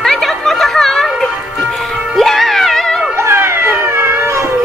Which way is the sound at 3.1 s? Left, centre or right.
Right.